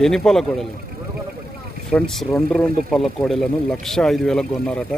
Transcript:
ఎన్ని పళ్ళ కోడలు ఫ్రెండ్స్? రెండు రెండు పళ్ళ కోడెలను 1,05,000 కొన్నారట.